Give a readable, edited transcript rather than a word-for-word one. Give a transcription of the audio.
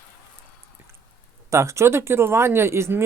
Так, щодо керування і зміни.